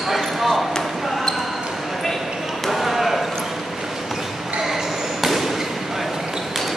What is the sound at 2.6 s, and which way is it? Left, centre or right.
Basketball bounce, centre.